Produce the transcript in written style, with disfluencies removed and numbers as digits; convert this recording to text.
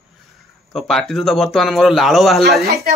ତ ପାଟିରୁ ତ ବର୍ତ୍ତମାନ ମୋର ଲାଳ ବାହାରିଲା।